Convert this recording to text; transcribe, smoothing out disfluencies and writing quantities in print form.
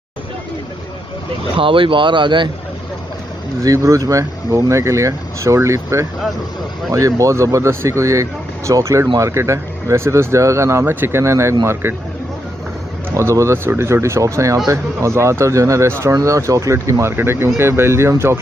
हाँ भाई, बाहर आ गए ज़ीब्रुज में घूमने के लिए शोर लीफ पे। और ये बहुत ज़बरदस्त सी कोई एक चॉकलेट मार्केट है। वैसे तो इस जगह का नाम है chicken and egg market. और ज़बरदस्त छोटी छोटी शॉप्स हैं यहाँ पे, और ज़्यादातर जो है ना रेस्टोरेंट है और चॉकलेट की मार्केट है, क्योंकि बेल्जियम चॉकलेट।